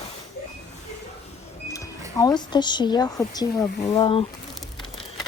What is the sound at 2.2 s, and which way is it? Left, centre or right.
Speech, centre.